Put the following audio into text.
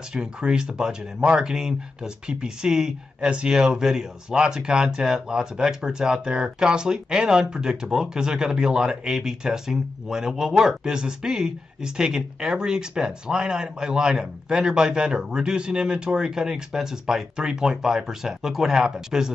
To increase the budget in marketing, does PPC, SEO, videos, lots of content, lots of experts out there. Costly and unpredictable because there's got to be a lot of A/B testing when it will work. Business B is taking every expense, line item by line item, vendor by vendor, reducing inventory, cutting expenses by 3.5%. Look what happened. Business